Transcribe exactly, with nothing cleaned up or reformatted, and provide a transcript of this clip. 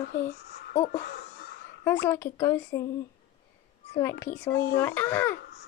Here. Oh, that was like a ghost in it's like pizza where you like ah.